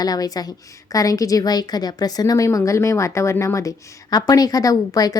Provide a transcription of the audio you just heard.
लावायचा आहे. कारण की जेव्हा एखाद्या प्रसन्नमय मंगलमय वातावरणामध्ये आपण एखादा उपाय.